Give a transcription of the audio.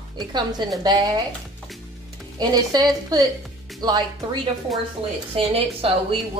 It comes in the bag. And it says put like 3 to 4 slits in it, so we